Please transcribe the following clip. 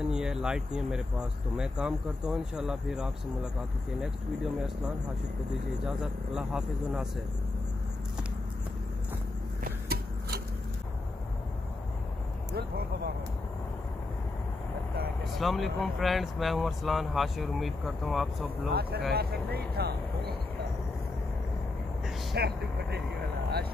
नहीं है, लाइट नहीं है मेरे पास, तो मैं काम करता हूँ। इंशाल्लाह फिर आपसे मुलाकात होती है नेक्स्ट वीडियो में। अरसलान हाशिर को दीजिए इजाज़त। अल्लाह हाफिज़ व नासिर। अस्सलाम वालेकुम फ्रेंड्स, मैं हूं अरसलान हाशिर। उम्मीद करता हूं आप सब लोग।